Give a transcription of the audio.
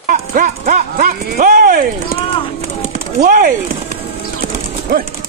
Gerak, gerak, gerak. Hoi. Woi. Hoi.